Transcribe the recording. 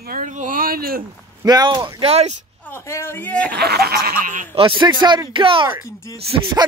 Convertible Honda. Now, guys. Oh, hell yeah. A 600 car.